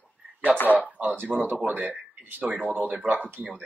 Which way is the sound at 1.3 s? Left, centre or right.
Right.